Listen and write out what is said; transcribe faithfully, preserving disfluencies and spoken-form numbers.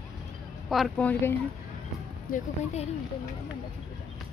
Park पहुंच गए हैं। देखो कहीं तेरी तो नहीं है बंदा।